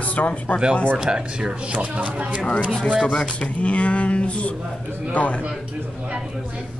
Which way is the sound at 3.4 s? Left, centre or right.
Left.